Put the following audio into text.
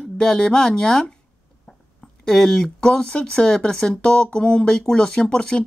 De Alemania. El concept se presentó como un vehículo 100%